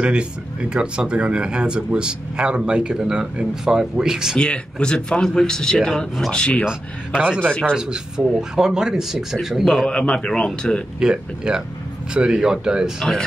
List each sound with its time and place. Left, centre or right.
0.0 s speech: right
4.4 s a man's voice: centre
6.3 s a man's voice: centre
6.6 s speech: centre
9.8 s a man's voice: centre
11.0 s speech: centre